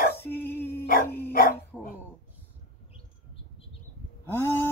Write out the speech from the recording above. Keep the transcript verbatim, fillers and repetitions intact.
Hijos.